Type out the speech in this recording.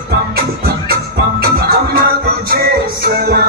अम्मा तुझे सलाम।